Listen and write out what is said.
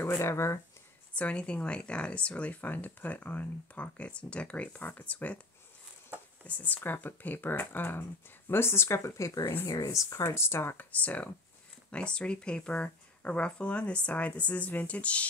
Or whatever. So anything like that is really fun to put on pockets and decorate pockets with. This is scrapbook paper. Most of the scrapbook paper in here is cardstock, so nice sturdy paper. A ruffle on this side. This is vintage.